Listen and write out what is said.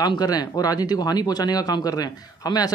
काम कर रहे हैं और राजनीति को हानि पहुंचाने का काम कर रहे हैं। हमें ऐसा।